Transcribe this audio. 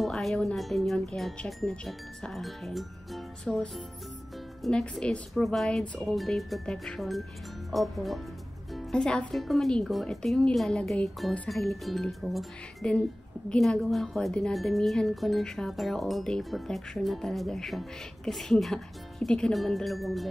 Ayaw natin yon, kaya check na check sa akin. So, next is provides all-day protection. Opo. Kasi after ko maligo, ito yung nilalagay ko sa kilikili ko. Then, ginagawa ko, dinadamihan ko na siya para all-day protection na talaga siya. Kasi nga, hindi ka naman dalawang